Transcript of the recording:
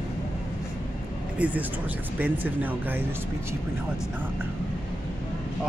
Is this store's expensive now, guys? It used to be cheaper, now it's not.